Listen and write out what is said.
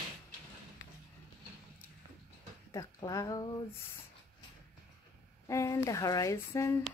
The clouds and the horizon.